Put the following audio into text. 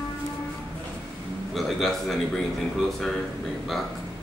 Got the glasses and you bring it in closer, bring it back.